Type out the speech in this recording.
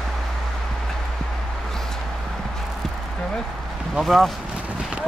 Dobra.